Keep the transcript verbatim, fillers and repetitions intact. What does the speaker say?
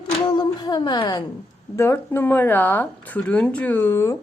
Bulalım hemen. Dört numara turuncu.